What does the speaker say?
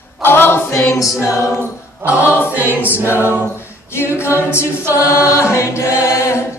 All things know, all things know, you come to find it.